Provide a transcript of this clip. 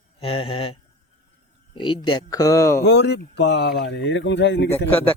হ্যাঁ হ্যাঁ, এই দেখো। ওরে বাবা রে, এরকম সাইজ নাকি? দেখো।